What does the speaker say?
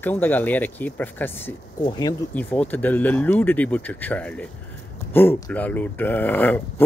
Da galera aqui pra ficar correndo em volta da Laluda de Botticelli. La Luda.